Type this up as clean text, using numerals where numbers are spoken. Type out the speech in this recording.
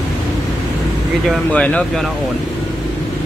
Cứ cho 10 lớp cho nó ổn.